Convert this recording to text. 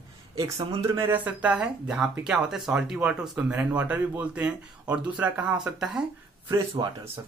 एक समुद्र में रह सकता है जहां पे क्या होता है सॉल्टी वाटर, उसको मेराइन वाटर भी बोलते हैं, और दूसरा कहाँ हो सकता है, फ्रेश वाटर।